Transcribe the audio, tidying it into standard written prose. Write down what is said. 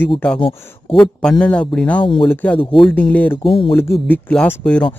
Execute ஆகும். Code பண்ணலை அப்படின்னா உங்களுக்கு அது ஹோல்டிங்லேயே இருக்கும், உங்களுக்கு பிக் லாஸ் போயிடும்.